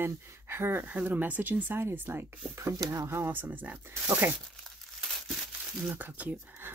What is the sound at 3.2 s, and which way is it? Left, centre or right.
Speech, right.